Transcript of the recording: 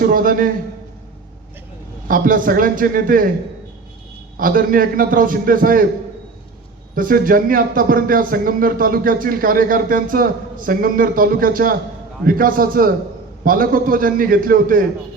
आशीर्वादाने आपल्या सगळ्यांचे नेते आदरणीय एकनाथराव शिंदे साहेब, तसेच ज्यांनी आत्तापर्यंत या संगमनेर तालुक्यातील कार्यकर्त्यांचं, संगमनेर तालुक्याच्या विकासाचं पालकत्व ज्यांनी घेतले होते.